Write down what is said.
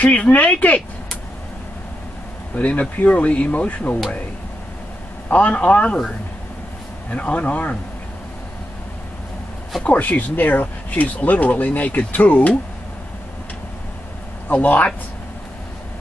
She's naked, but in a purely emotional way, unarmored and unarmed. Of course, she's literally naked too. A lot.